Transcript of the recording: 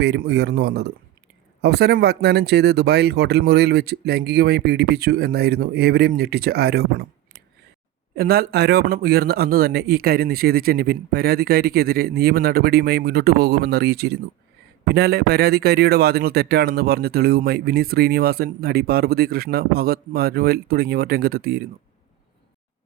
പേരും ഉയർന്നു വന്നത്. അവസരം വാഗ്ദാനം ചെയ്ത് ദുബായിൽ ഹോട്ടൽ മുറിയിൽ വെച്ച് ലൈംഗികമായി പീഡിപ്പിച്ചു എന്നായിരുന്നു ഏവരെയും ഞെട്ടിച്ച ആരോപണം. എന്നാൽ ആരോപണം ഉയർന്ന അന്ന് തന്നെ ഈ കാര്യം നിഷേധിച്ച നിവിൻ പരാതിക്കാരിക്കെതിരെ നിയമ നടപടിയുമായി മുന്നോട്ടു പോകുമെന്നറിയിച്ചിരുന്നു. പിന്നാലെ പരാതിക്കാരിയുടെ വാദങ്ങൾ തെറ്റാണെന്ന് പറഞ്ഞ തെളിവുമായി വിനീത് ശ്രീനിവാസൻ, നടി പാർവതി കൃഷ്ണ, ഫഹദ് മാനുവൽ തുടങ്ങിയവർ രംഗത്തെത്തിയിരുന്നു.